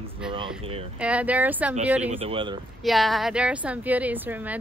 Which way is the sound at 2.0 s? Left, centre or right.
Right.